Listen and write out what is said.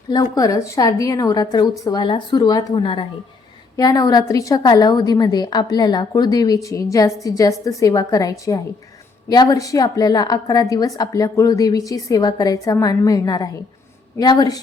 लवकरच शारदीय नवरात्र उत्सवाला सुरुवात होणार आहे. या नवरात्रीच्या कालावधीमध्ये आपल्याला कुळदेवीची जास्तीत जास्त सेवा करायची आहे. यावर्षी आपल्याला 11 दिवस आपल्या कुळदेवीची सेवा करायचा मान मिळणार आहे. यावर्षी.